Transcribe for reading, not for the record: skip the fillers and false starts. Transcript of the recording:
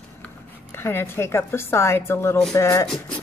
Kind of take up the sides a little bit.